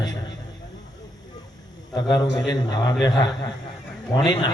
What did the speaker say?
તગારું મેલીને નાવા બેઠા, પાણી.